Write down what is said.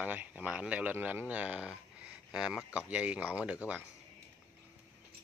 Bạn ơi, mà ảnh leo lên ảnh mắc cọc dây ngọn mới được các bạn.